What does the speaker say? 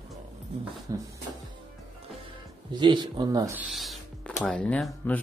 Здесь у нас спальня.